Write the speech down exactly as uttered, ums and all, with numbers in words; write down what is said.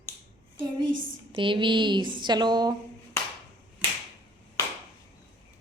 ત્રેવીસ. ત્રેવીસ. ચલો.